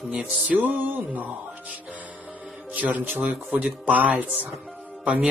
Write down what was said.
Мне всю ночь. Черный человек водит пальцем по.